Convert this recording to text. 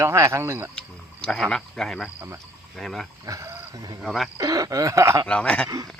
ร้องไห้ครั้งหนึ่งอ่ะ ได้เห็นไหมได้เห็นไหม เอามา ได้เห็นไหมเอาไหมเราไหม